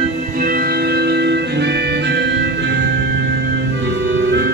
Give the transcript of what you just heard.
(no speech)